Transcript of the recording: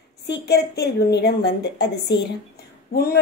சீக்கிரத்தில் உன்னிடம் வந்து அது சேரும்.